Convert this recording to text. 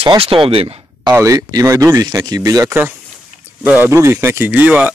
Svašta ovde ima, ali ima i drugih nekih biljaka, drugih nekih gljiva.